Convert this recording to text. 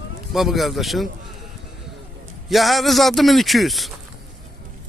Bax bu qardaşın. Yəhərli zadlı 1200.